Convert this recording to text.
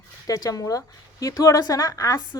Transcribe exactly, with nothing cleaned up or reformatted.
त्याच्यामुळं ही थोडंसं ना आस.